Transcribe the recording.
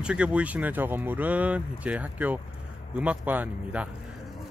왼쪽에 보이시는 저 건물은 이제 학교 음악관입니다.